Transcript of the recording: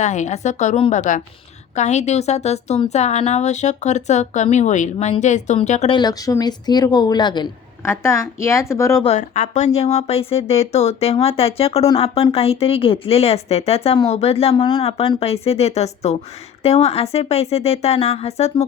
आहे. असं करून बघा, काही दिवसातच तुमचा अनावश्यक खर्च कमी होईल, म्हणजेच तुमच्याकडे लक्ष्मी स्थिर होऊ लागेल. आता याचबरोबर आपण जेव्हा पैसे देतो तेव्हा त्याच्याकडून आपण काहीतरी घेतलेले असते, त्याचा मोबदला म्हणून आपण पैसे देत असतो. तेव्हा असे पैसे देताना हसतमुख.